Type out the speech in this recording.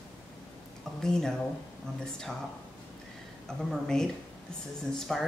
A lino on this top of a mermaid. This is inspired.